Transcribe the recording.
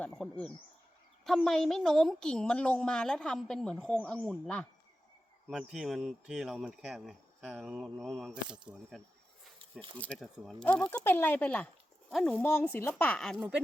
อนคนอื่น ทำไมไม่โน้มกิ่งมันลงมาแล้วทำเป็นเหมือนโครงองุ่นล่ะ มันที่เรามันแคบไงถ้าโน้มมันก็จะสวนกัน เนี่ยมันก็จะสวน เออมันก็เป็นไรไปล่ะเออหนูมองศิลปะอ่ะหนูเป็น